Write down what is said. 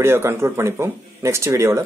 Video conclude பண்ணிப்போம். Next வீடியோவில்.